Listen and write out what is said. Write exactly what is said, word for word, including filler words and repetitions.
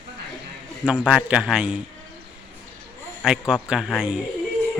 น้องบาสก็ให้ อ้ายก๊อบก็ให้